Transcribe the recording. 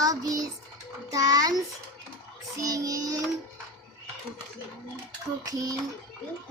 Hobbies: dance, singing, cooking.